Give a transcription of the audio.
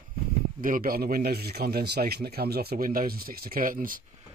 A little bit on the windows, which is condensation that comes off the windows and sticks to curtains.